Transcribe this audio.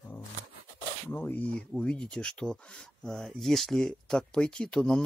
Ну и увидите, что если так пойти, то намного